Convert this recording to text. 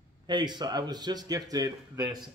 Hey, so I was just gifted this